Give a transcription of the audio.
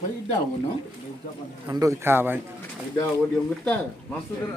Pai daw no? Ando i kha bai. I daw wa diong kata.